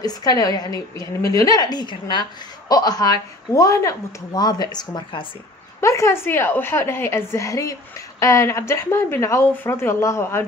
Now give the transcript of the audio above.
Iskale yani milyoneer dhihi karnaa oo ahaa, waana mutawaadic isku. Markaasi waxaa dhahay Azahri, Cabdiraxmaan bin Cawf radia Allahu canhu.